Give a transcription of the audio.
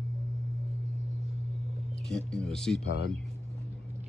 Can't, you know, seed pod.